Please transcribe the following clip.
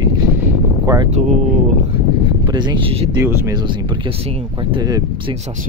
Quarto presente de Deus mesmo, assim, porque assim, o quarto é sensacional.